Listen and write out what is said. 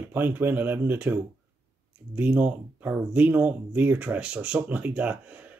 Point win 11-2. Vino per Vino Virtres or something like that.